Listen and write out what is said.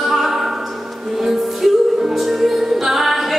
Heart and the future in my